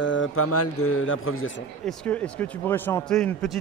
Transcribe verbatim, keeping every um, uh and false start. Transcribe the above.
Euh, pas mal d'improvisation. Est-ce que, est-ce que tu pourrais chanter une petite